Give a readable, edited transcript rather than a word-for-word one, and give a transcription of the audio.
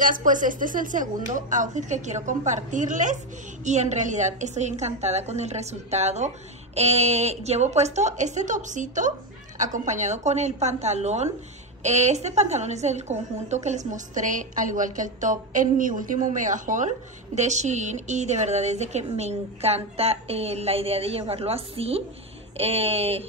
Pues este es el segundo outfit que quiero compartirles y en realidad estoy encantada con el resultado. Llevo puesto este topcito acompañado con el pantalón. Este pantalón es del conjunto que les mostré, al igual que el top, en mi último mega haul de Shein, y de verdad es de que me encanta la idea de llevarlo así.